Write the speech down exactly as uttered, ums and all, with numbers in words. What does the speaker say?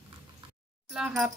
Plat.